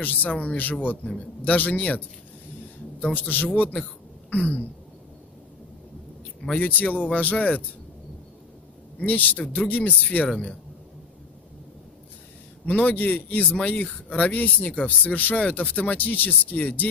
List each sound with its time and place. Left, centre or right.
0.0 s speech: left
3.1 s speech: left
6.6 s speech: left
9.0 s speech: left
12.6 s speech: left
14.7 s speech: left
15.1 s speech: left